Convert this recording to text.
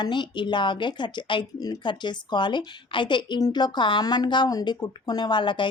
ఇలాగే కట్ చేసుకోవాలి. అయితే ఇంట్లో కామన్గా ఉండి కుట్టుకునే వాళ్ళకైతే.